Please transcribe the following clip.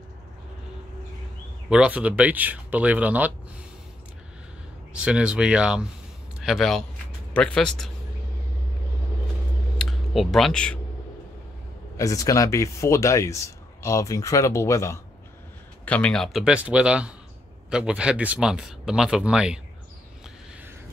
We're off to the beach, believe it or not. As soon as we have our breakfast or brunch, as it's going to be 4 days of incredible weather coming up. The best weather that we've had this month, the month of May.